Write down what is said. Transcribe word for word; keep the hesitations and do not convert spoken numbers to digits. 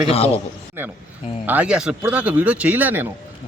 నేను ఆగి అసలు ఇప్పుడు దాకా వీడియో చేయలే నేను.